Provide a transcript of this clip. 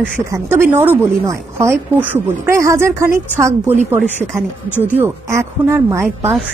সেখানে। তবে নরবলি নয়, হয় পশু বলি। প্রায় হাজার খানেক ছাগ বলি পড়ে সেখানে। যদিও এখন আর মায়ের পাশ।